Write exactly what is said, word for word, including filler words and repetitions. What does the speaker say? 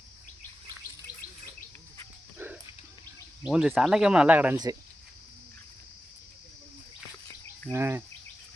மூஞ்சி சண்டைக்காம நல்லா கிடந்துச்சு. ஆ.